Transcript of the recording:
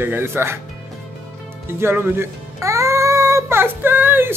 Regardez ça. Il dit à l'homme de Dieu, ah, pasteur, ils